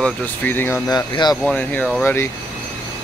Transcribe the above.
Of just feeding on that. We have one in here already.